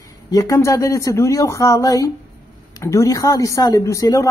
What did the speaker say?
یەکەم جار دەرێت چ دووری ئەو خاڵەی، دووری خاڵی سالب دوو سێ لەو.